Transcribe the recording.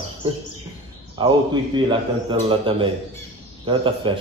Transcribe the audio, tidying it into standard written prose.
Olha o Tuitui lá cantando lá também. Tanta festa.